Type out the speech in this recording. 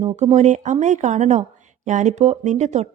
നോക്ക് മോനെ, അമ്മയെ കാണണോ? ഞാനിപ്പോ നിന്റെ